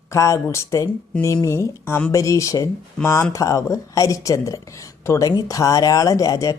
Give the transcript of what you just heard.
കാകുത്സ്ഥൻ, നിമി, അംബരീഷൻ, മാന്ധാവ്, ഹരിശ്ചന്ദ്രൻ തുടങ്ങി ധാരാളം.